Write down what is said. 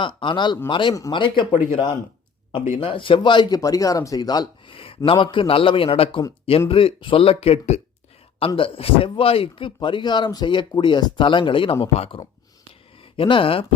ஆனால் மறைக்கப்படுகிறான் அப்படின்னா செவ்வாய்க்கு பரிகாரம் செய்தால் நமக்கு நல்லவை நடக்கும் என்று சொல்ல கேட்டு அந்த செவ்வாய்க்கு பரிகாரம் செய்யக்கூடிய ஸ்தலங்களை நம்ம பார்க்குறோம். ஏன்னா